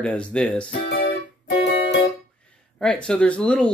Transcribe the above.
Does this. All right, so there's a little